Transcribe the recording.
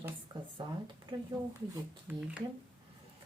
Розказати про його, який він.